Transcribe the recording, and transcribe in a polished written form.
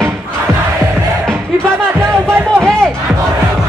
E vai matar ou vai morrer?